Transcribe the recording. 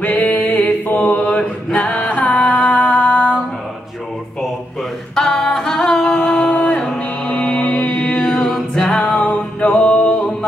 Wait for now. Not your fault, but I'll kneel down, no.